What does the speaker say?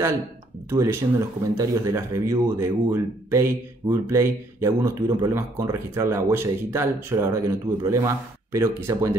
Estuve leyendo en los comentarios de las reviews de Google Play y algunos tuvieron problemas con registrar la huella digital. Yo la verdad que no tuve problema, pero quizá pueden